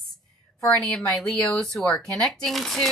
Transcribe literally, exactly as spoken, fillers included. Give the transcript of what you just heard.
For any of my Leos who are connecting to.